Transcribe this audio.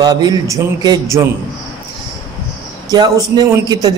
अबाबील झुंड के झुंड। क्या उसने उनकी।